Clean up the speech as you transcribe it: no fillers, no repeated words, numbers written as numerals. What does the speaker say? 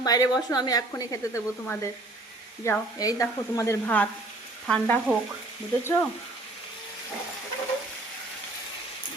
বাইরে বসো, আমি এক্ষুনি খেতে দেবো তোমাদের। যাও, এই দেখো তোমাদের ভাত, ঠান্ডা হোক, বুঝেছো?